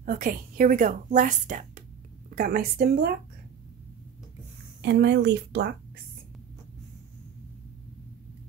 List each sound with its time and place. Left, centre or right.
0.0 s a woman's voice: right
4.8 s speech: right